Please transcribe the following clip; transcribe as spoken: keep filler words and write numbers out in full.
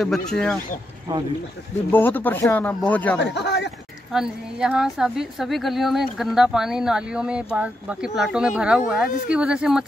बच्चे हैं, हाँ जी, भी बहुत परेशान हैं, बहुत ज़्यादा। हाँ जी, यहाँ सभी सभी गलियों में गंदा पानी नालियों में, बा, बाकी प्लाटों में भरा हुआ है, जिसकी वजह से।